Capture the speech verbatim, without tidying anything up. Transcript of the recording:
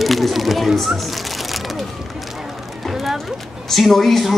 Tiene sus defensas. Si no.